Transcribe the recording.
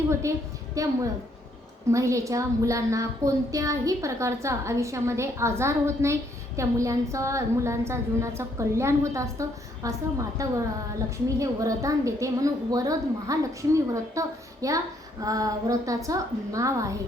होते. त्यामुळं महिलेच्या मुलांना कोणत्याही प्रकारचा आयुष्यामध्ये आजार होत नाही. त्या मुलांचा जीवनाचं कल्याण होत असतं, असं माता लक्ष्मी हे वरदान देते. म्हणून वरद महालक्ष्मी व्रत या व्रताचं नाव आहे.